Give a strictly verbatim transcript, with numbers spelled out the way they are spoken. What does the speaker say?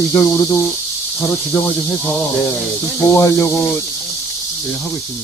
유적으로도 바로 지정을 좀 해서 네. 좀 보호하려고 예, 하고 있습니다.